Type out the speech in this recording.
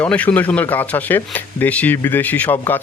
অনেক সুন্দর সুন্দর গাছ আসে, দেশি বিদেশি সব গাছ।